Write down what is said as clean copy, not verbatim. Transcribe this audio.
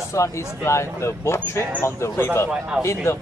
This one is like the boat trip on the river. In the